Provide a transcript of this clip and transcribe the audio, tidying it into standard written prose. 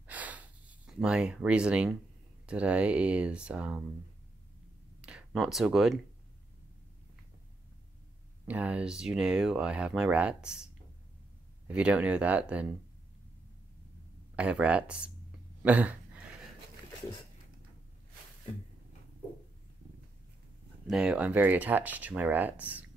My reasoning today is not so good. As you know, I have my rats. If you don't know that, then I have rats. No, I'm very attached to my rats.